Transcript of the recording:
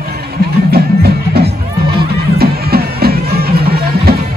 (no speech)